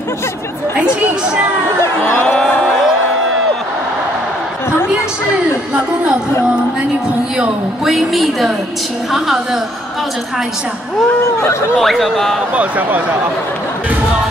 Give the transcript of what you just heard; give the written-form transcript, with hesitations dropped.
来亲一下。旁边是老公、老婆、男女朋友、闺蜜的，请好好的抱着他一下。抱一下吧，抱一下，抱一下啊！